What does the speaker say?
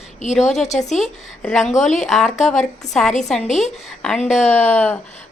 ఈరోజు వచ్చేసి రంగోలీ ఆర్కా వర్క్ శారీస్ అండి. అండ్.